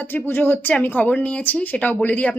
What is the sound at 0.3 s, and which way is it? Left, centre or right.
Speech, left.